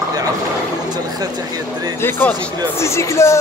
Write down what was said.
اللي عرفوا حتى الآخر. تحية الدراري les coachs City Club.